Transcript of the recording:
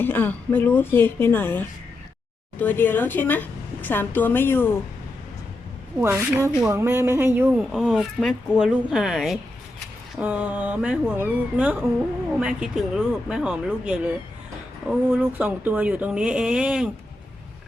อ้าวไม่รู้สิไปไหนอะ ตัวเดียวแล้วใช่ไหมอีกสามตัวไม่อยู่ ห่วงแม่ห่วงแม่ไม่ให้ยุ่งโอ้แม่กลัวลูกหาย อ๋อแม่ห่วงลูกเนอะโอ้แม่คิดถึงลูกแม่หอมลูกใหญ่เลย โอ้ลูกสองตัวอยู่ตรงนี้เอง